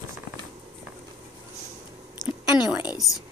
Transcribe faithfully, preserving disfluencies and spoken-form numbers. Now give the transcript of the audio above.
Anyways.